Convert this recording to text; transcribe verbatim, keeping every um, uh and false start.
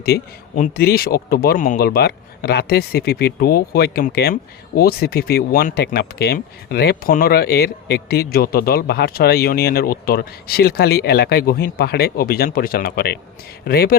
উনত্রিশ অক্টোবর মঙ্গলবার রাতে CPP two Whykong camp ও C P P one Teknaf camp RAB পনেরো এর একটি যৌথ দল বাহারছড়া ইউনিয়নের উত্তর শিলখালী এলাকায় গহীন পাহাড়ে অভিযান পরিচালনা করে। র্যাবের।